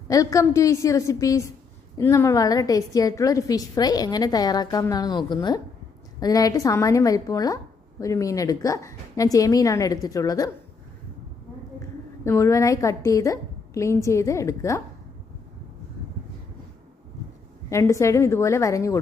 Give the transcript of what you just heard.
Welcome to easy recipes. ഇന്ന് നമ്മൾ വളരെ ടേസ്റ്റി ആയിട്ടുള്ള ഒരു ഫിഷ് ഫ്രൈ എങ്ങനെ തയ്യാറാക്കാം എന്നാണ് നോക്കുന്നത്. അതിനായിട്ട് സാമാന്യം വലിപ്പമുള്ള ഒരു മീൻ എടുക്കുക. ഞാൻ ചേമീനാണ് എടുത്തിട്ടുള്ളത്. ഇത് മുഴുവനായി കട്ട് ചെയ്ത് ക്ലീൻ ചെയ്ത് എടുക്കുക. രണ്ട് സൈഡും ഇതുപോലെ വരഞ്ഞു.